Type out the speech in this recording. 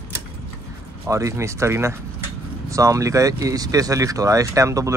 और इस मिस्त्री ने शामली का स्पेशलिस्ट हो रहा है इस टाइम तो।